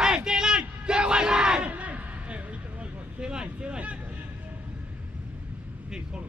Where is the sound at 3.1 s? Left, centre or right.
Right.